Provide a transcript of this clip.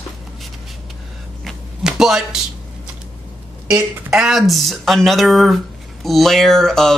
But it adds another layer